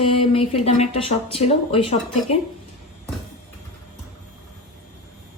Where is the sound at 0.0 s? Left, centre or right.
Centre.